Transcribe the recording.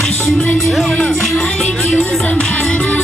दुश्मन है जाने क्यों ज़माना।